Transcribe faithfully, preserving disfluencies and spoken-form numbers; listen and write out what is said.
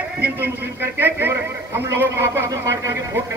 हिंदू मुस्लिम करके केवल हम लोगों को आपस में बांट करके वोट।